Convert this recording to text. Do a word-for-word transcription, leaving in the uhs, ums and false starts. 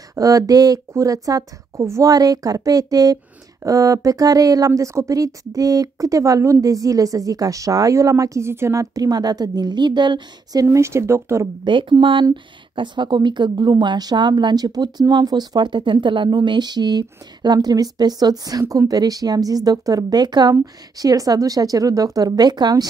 De curățat covoare, carpete, pe care l-am descoperit de câteva luni de zile, să zic așa. Eu l-am achiziționat prima dată din Lidl, se numește doctor Beckmann, ca să fac o mică glumă așa. La început nu am fost foarte atentă la nume și l-am trimis pe soț să cumpere și i-am zis doctor Beckham și el s-a dus și a cerut doctor Beckham.